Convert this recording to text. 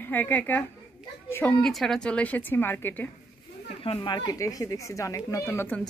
একা একা সঙ্গী ছাড়া চলে এসেছি মার্কেটে। এখন মার্কেটে এসে দেখছি যে অনেক নতুন নতুন।